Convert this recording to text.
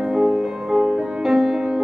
(no speech)